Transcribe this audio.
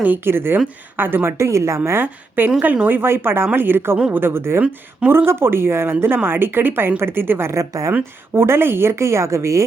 நீக்கிறது. அது மட்டும் இல்லாமல் பெண்கள் நோய்வாய்ப்படாமல் இருக்கவும் உதவுது. முருங்கை பொடியை வந்து நம்ம அடிக்கடி பயன்படுத்திட்டு வர்றப்ப உடலை இயற்கையாகவே.